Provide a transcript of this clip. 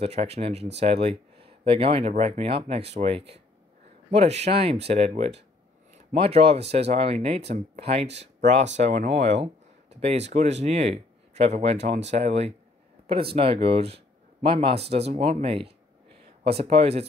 The traction engine sadly. "They're going to break me up next week." "What a shame," said Edward. "My driver says I only need some paint, brasso and oil to be as good as new," Trevor went on sadly. "But it's no good. My master doesn't want me. I suppose it's